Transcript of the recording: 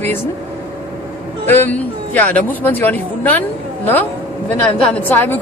Gewesen. Ja, da muss man sich auch nicht wundern, ne? Wenn einem da eine Zahl